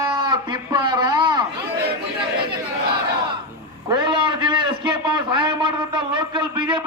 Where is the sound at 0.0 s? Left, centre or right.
Centre.